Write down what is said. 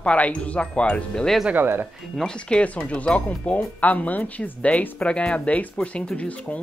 Paraísos Aquários, beleza, galera? E não se esqueçam de usar o cupom AMANTES10 para ganhar 10% de desconto.